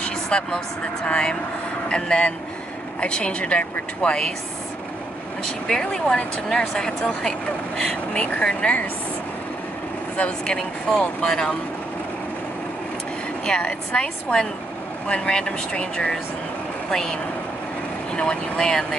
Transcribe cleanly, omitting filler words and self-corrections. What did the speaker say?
She slept most of the time, and then I changed her diaper twice, and she barely wanted to nurse. I had to like make her nurse because I was getting full. But yeah, it's nice when random strangers in the plane, you know, when you land,